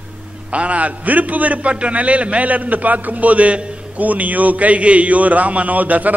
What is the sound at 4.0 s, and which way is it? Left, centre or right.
A man's voice, right.